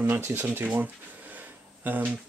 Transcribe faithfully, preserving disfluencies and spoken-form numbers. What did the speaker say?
nineteen seventy-one. Um,